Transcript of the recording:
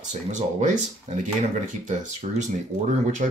Same as always. And again, I'm going to keep the screws in the order in which I